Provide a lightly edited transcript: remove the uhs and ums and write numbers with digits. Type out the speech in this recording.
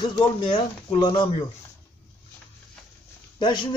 Kız olmayan kullanamıyor. Ben şimdi